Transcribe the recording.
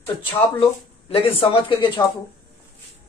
तो छाप लो, लेकिन समझ करके छापो।